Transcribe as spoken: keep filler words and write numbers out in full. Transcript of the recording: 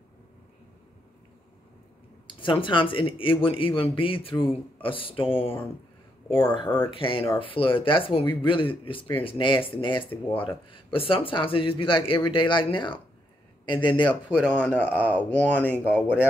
Sometimes it, it wouldn't even be through a storm or a hurricane or a flood. That's when we really experience nasty, nasty water. But sometimes it just be like every day like now. And then they'll put on a, a warning or whatever.